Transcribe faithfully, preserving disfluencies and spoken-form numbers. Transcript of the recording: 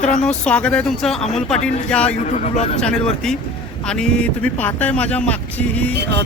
मित्रांनो, स्वागत आहे तुमचं अमोल पाटील या यूट्यूब ब्लॉग चॅनेलवरती. आणि तुम्ही पाहताय माझ्या मागची ही अ,